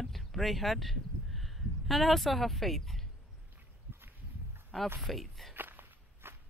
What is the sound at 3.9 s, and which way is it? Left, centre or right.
Walk, right.